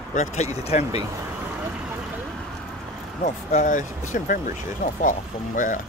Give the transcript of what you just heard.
We'll have to take you to Tenby. Not, it's in Pembrokeshire, it's not far from where.